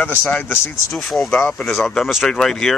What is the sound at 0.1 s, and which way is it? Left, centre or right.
Speech, left.